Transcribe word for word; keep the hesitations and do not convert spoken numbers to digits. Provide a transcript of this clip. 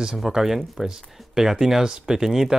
Si se enfoca bien, pues pegatinas pequeñitas.